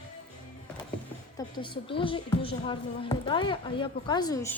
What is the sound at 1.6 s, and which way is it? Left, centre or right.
A woman's voice, centre.